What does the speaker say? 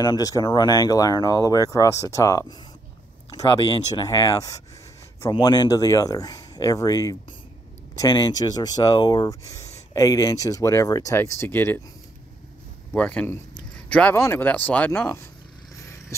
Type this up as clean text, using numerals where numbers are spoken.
And I'm just going to run angle iron all the way across the top, probably inch and a half from one end to the other, every 10 inches or so, or 8 inches, whatever it takes to get it where I can drive on it without sliding off.